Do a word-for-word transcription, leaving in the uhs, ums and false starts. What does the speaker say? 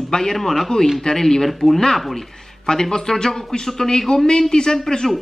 Bayern Monaco Inter e Liverpool Napoli. Fate il vostro gioco qui sotto nei commenti, sempre su.